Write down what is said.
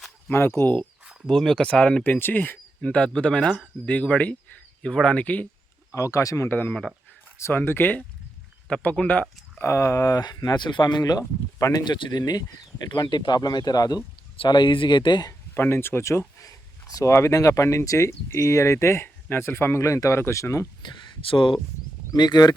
మనకు భూమి యొక్క సారాన్ని పెంచి ఇంత అద్భుతమైన దిగుబడి ఇవ్వడానికి అవకాశం ఉంటుందన్నమాట. సో అందుకే తప్పకుండా న్యాచురల్ ఫార్మింగ్లో పండించవచ్చు దీన్ని. ఎటువంటి ప్రాబ్లం అయితే రాదు, చాలా ఈజీగా అయితే పండించుకోవచ్చు. సో ఆ విధంగా పండించి ఈ ఇయర్ అయితే న్యాచురల్ ఫార్మింగ్లో ఇంతవరకు వచ్చినాను. సో మీకు ఎవరికి.